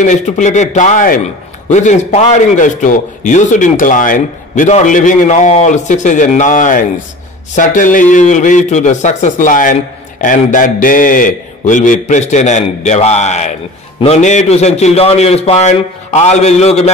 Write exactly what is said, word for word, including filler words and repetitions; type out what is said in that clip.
In stipulated time, with inspiring gusto, you should incline without living in all sixes and nines. Certainly you will reach to the success line, and that day will be pristine and divine. No need to send chill down your spine. Always look.